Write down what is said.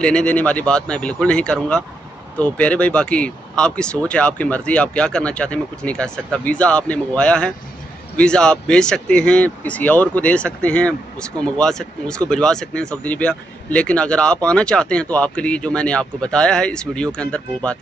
लेने देने वाली बात मैं बिल्कुल नहीं करूँगा। तो प्यारे भाई, बाकी आपकी सोच है, आपकी मर्ज़ी, आप क्या करना चाहते हैं, मैं कुछ नहीं कह सकता। वीज़ा आपने मंगवाया है, वीज़ा आप भेज सकते हैं, किसी और को दे सकते हैं, उसको मंगवा सकते, उसको भिजवा सकते हैं सऊदी अरेबिया। लेकिन अगर आप आना चाहते हैं तो आपके लिए जो मैंने आपको बताया है इस वीडियो के अंदर वो बात।